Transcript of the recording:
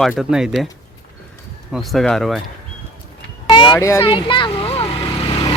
वाटत नाही इथे, मस्त गारवा आहे. गाडी आली.